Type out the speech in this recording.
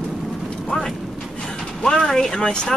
Why? Why am I stopping?